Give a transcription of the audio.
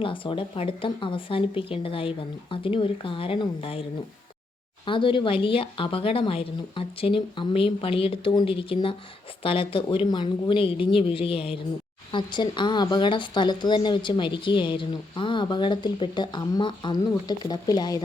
ക്ലാസ്സോടെ പഠിത്തം അവസാനിപ്പിക്കേണ്ടതായി വന്നു. അതിനും ഒരു കാരണമുണ്ടായിരുന്നു. അതൊരു വലിയ അപകടമായിരുന്നു. അച്ഛനും അമ്മയും പണിയെടുത്തുകൊണ്ടിരിക്കുന്ന സ്ഥലത്ത് ഒരു മൺകൂന ഇടിഞ്ഞു വീഴുകയായിരുന്നു. അച്ഛൻ ആ അപകട സ്ഥലത്ത് തന്നെ വെച്ച് മരിക്കുകയായിരുന്നു. ആ അപകടത്തിൽപ്പെട്ട് അമ്മ അന്ന് തൊട്ട് കിടപ്പിലായതാണ്.